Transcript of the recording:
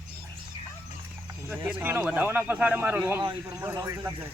તેત્રીનો વધાવો ના પસાડે મારો રોમ.